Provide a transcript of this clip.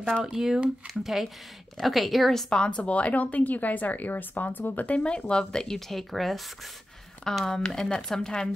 About you, okay? Okay, irresponsible. I don't think you guys are irresponsible, but they might love that you take risks, and that sometimes